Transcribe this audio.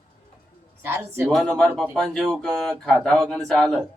સારું છે. યુવાનો મારા પપ્પાને જેવું કે ખાધા વગર ચાલે.